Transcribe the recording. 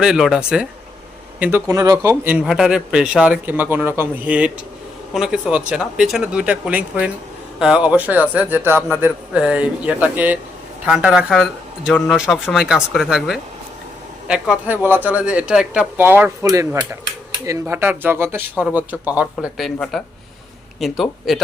Load আছে, কিন্তু কোনো রকম ইনভার্টারের প্রেশার কিংবা কোনো রকম হিট কোনো কিছু হচ্ছে না। পেছনে দুইটা কুলিং ফ্যান অবশ্যই আছে, যেটা আপনাদের ইয়েটাকে ঠান্ডা রাখার জন্য সব সময় কাজ করে থাকবে। এক কথায় বলা চলে যে এটা একটা powerful inverter, inverter জগতে সর্বোচ্চ পাওয়ারফুল একটা ইনভার্টার। কিন্তু এটা।